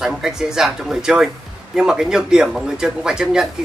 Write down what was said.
Một cách dễ dàng cho người chơi. Nhưng mà cái nhược điểm mà người chơi cũng phải chấp nhận khi.